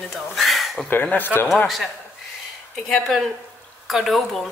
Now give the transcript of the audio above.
Het dan. Oké, nou vertel maar. Zeggen. Ik heb een cadeaubon.